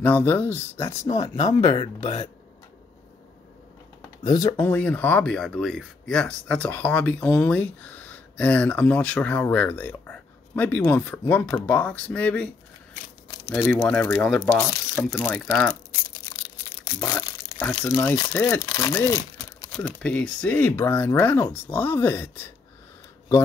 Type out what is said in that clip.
Now those, that's not numbered, but those are only in hobby, I believe. Yes, that's a hobby only, and I'm not sure how rare they are. Might be one per box, maybe. Maybe one every other box, something like that. But that's a nice hit for me. For the PC, Bryan Reynolds. Love it. Got